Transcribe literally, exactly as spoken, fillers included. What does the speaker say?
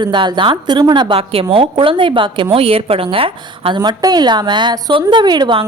இருந்தால்தான் திருமண பாக்கியமோ குழந்தை பாக்கியமோ ஏற்படுங்க. அது மட்டும் இல்லாம சொந்த வீடு வாங்க.